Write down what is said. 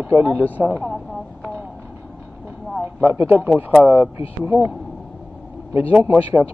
L'école, ils le savent. Ça m'intéresserait de venir avec. Bah, peut-être qu'on le fera plus souvent. Mais disons que moi, je fais un truc.